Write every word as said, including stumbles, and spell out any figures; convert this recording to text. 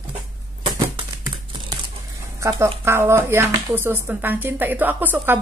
Kalau kalau yang khusus tentang cinta itu aku suka.